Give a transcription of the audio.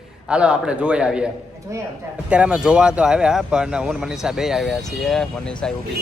હાલો, આપણે જોઈ આવીએ. અત્યારે અમે જોવા તો આવ્યા, પણ હું ને મનીષા બે આવ્યા છીએ. મનીષા ઊભી.